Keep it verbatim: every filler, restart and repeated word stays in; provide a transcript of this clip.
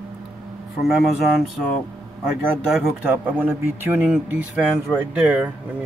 From Amazon. So I got that hooked up. I'm gonna be tuning these fans right there. Let me